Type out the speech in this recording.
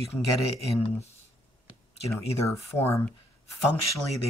You can get it in, either form. Functionally, they